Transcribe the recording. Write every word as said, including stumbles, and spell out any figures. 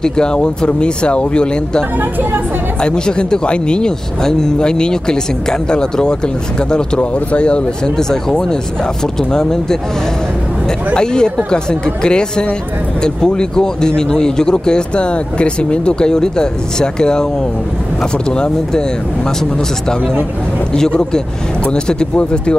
O enfermiza o violenta. Hay mucha gente, hay niños, hay, hay niños que les encanta la trova, que les encantan los trovadores, hay adolescentes, hay jóvenes. Afortunadamente, hay épocas en que crece el público, disminuye. Yo creo que este crecimiento que hay ahorita se ha quedado afortunadamente más o menos estable, ¿no? Y yo creo que con este tipo de festivales